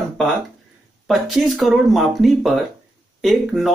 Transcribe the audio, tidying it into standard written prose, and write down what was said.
अनुपात 25 करोड़ मापनी पर एक।